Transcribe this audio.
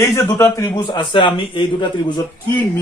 এই যে দুটা ত্ৰিভুজ আছে, আমি এই দুটা ত্ৰিভুজত কি?